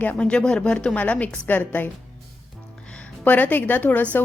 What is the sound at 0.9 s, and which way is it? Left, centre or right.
Speech, left.